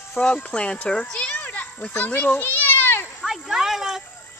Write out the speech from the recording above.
Frog planter with a little.